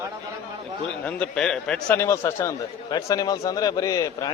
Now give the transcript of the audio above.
ಕುರಿ ನಂದು pets animals ಅಷ್ಟೇ. ನಂದು ಪೆಟ್ಸ್ ಅನಿಮಲ್ಸ್ ಅಂದರೆ ಬರೀ ಪ್ರಾಣಿ.